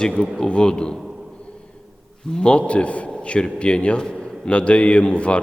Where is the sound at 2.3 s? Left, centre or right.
Centre.